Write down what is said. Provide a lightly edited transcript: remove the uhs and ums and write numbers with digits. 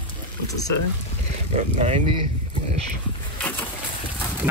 What's it say? About 90-ish.